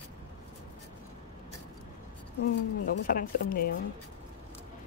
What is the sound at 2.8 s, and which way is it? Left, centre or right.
Speech, left.